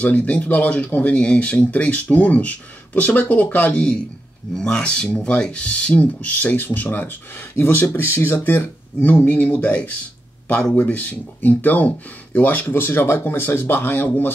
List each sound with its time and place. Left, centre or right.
0.0 s speech: left
3.7 s speech: centre; by 9.1 s left
9.1 s speech: left